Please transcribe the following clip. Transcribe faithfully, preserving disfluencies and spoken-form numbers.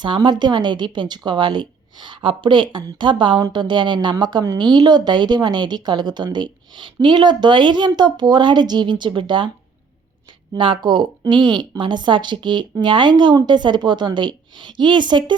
సామర్థ్యం అనేది పెంచుకోవాలి. అప్పుడే అంతా బాగుంటుంది అనే నమ్మకం నీలో ధైర్యం అనేది కలుగుతుంది. నీలో ధైర్యంతో పోరాడి జీవించు బిడ్డ. నాకు నీ మనసాక్షికి న్యాయంగా ఉంటే సరిపోతుంది. ఈ శక్తి.